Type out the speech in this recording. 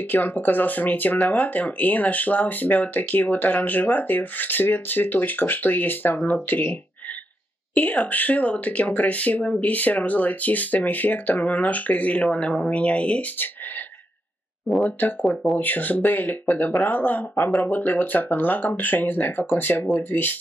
Он показался мне темноватым, и нашла у себя вот такие вот оранжеватые в цвет цветочков, что есть там внутри. И обшила вот таким красивым бисером, золотистым эффектом, немножко зеленым у меня есть. Вот такой получился. Бейлик подобрала, обработала его цапан лаком, потому что я не знаю, как он себя будет вести.